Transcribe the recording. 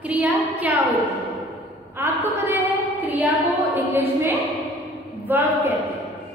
क्रिया क्या होती है? आपको पता है क्रिया को इंग्लिश में वर्ब कहते हैं।